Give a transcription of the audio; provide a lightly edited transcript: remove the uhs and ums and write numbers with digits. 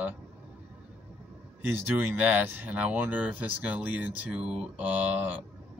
He's doing that, and I wonder if it's going to lead into